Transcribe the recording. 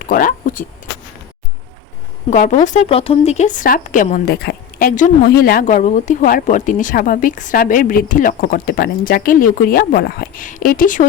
করা উচিত। গর্ভাবস্থার প্রথম দিকে স্রাব কেমন দেখায়? একজন মহিলা গর্ভবতী হওয়ার পর তিনি স্বাভাবিক স্রাবের বৃদ্ধি লক্ষ্য করতে পারেন, যাকে লিউকোরিয়া বলা হয়। এটি